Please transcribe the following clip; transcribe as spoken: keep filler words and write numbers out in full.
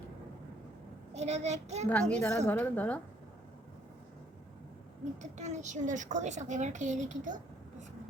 এটা দেখেন। ভাঙ্গি, দাঁড়া, ধরো ধরো। ভিতরটা অনেক সুন্দর, খুবই সফট। এবার খেয়ে দেখি তো।